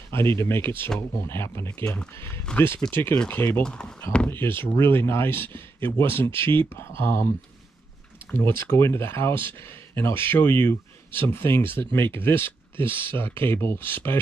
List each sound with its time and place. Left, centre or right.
0.1 s speech: left
3.6 s speech: centre
4.3 s speech: left
8.3 s speech: left